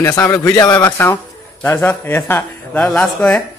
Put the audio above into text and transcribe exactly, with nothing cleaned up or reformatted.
নেচাওঁ বোলে, ঘূৰি দিয়া এবাৰ চাওঁ। তাৰপিছত এয়া লাষ্ট কয়।